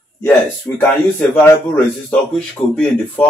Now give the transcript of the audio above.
Yes, we can use a variable resistor which could be in the form